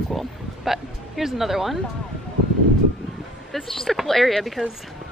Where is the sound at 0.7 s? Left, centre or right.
Centre.